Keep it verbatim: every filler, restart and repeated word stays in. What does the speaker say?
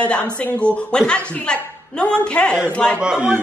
That I'm single, when actually, like, no one cares. Yeah, like, no one.